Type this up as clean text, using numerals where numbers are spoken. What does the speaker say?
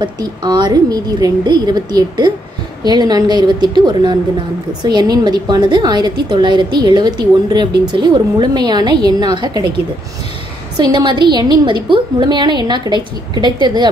36, மீதி 2, 28, 7 4 28, 1 4 4. ஸோ எண்ணின் மதிப்பானது 1971 அப்படின்னு சொல்லி ஒரு முழுமையான எண்ணாக கிடைக்கிது. ஸோ இந்த மாதிரி எண்ணின் மதிப்பு முழுமையான எண்ணாக கிடைத்தது.